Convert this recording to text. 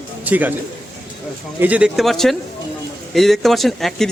ঠিক আছে। এই যে দেখতে পাচ্ছেন 1 কেজি।